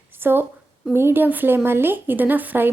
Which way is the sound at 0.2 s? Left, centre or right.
Right.